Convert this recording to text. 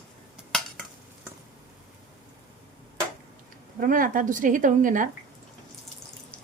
त्याप्रमाणे आता दुसरेही तळून घेणार.